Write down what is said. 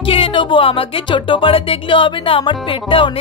খেয়ে নেবো। আমাকে ছোট পাড়া দেখলে হবে না, আমার পেটটা অনেক।